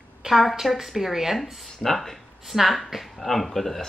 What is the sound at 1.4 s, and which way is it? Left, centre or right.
Speech, centre.